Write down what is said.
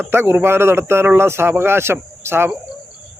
കുർബാന നടത്താനുള്ള അവകാശം.